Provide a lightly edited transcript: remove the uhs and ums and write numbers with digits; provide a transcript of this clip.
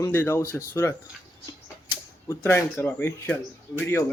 અમદાવાદ જવું છે સુરત ઉત્તરાયણ કરવા, સ્પેશિયલ વિડીયો.